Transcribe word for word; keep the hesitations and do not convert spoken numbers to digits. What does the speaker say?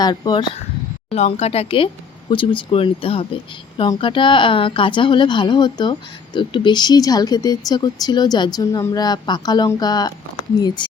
তারপর লঙ্কাটাকে কুচি কুচি করে নিতে হবে। লঙ্কাটা কাঁচা হলে ভালো হতো, তো একটু বেশি ঝাল খেতে ইচ্ছা করছিলো, যার জন্য আমরা পাকা লঙ্কা নিয়েছি।